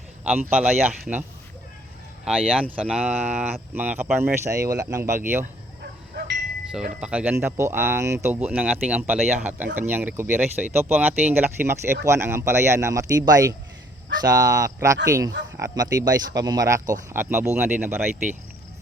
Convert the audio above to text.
Ampalaya, no? Ayan, sana mga ka-farmers ay wala ng bagyo. So napakaganda po ang tubo ng ating ampalaya at ang kanyang recovery. So ito po ang ating Galaxy Max F1, ang ampalaya na matibay sa cracking at matibay sa pamamarako at mabunga din na variety.